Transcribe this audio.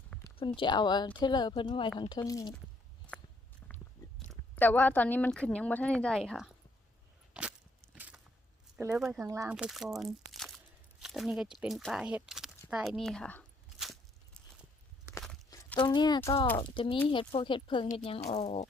เพิ่นจะเอาเทรลเลอร์เพิ่นมาไว้ข้างเทิงนี้ แต่ว่าตอนนี้มันขึ้นยังบ่ทันได้ค่ะ ก็เลยไว้ข้างล่างไปก่อน ตอนนี้ก็จะเป็นป่าเห็ดใต้นี่ค่ะ ตรงเนี้ยก็จะมีเห็ดพวกเห็ดเผิ้งเห็ดหยังออก